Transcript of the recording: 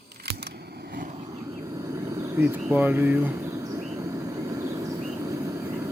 Підпалюю.